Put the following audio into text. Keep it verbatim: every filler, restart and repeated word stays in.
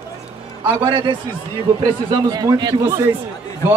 Agora é decisivo, precisamos muito que vocês votem.